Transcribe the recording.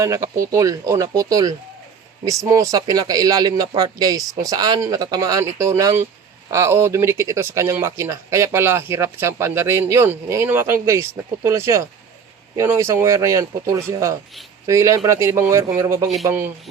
Nakaputol o naputol mismo sa pinakailalim na part guys, kung saan natatamaan ito ng o dumidikit ito sa kanyang makina. Kaya pala hirap siyang paandarin. Yun, yung hinawakan ko guys, naputol na siya. Yun o, isang wire na yan, putol siya. So hilahin pa natin ibang wire kung meron ba bang ibang.